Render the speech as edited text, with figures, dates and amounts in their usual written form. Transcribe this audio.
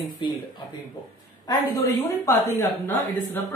Field அப்படின்போம். And இதோட unit பாத்தீங்க அப்படின்னா it is.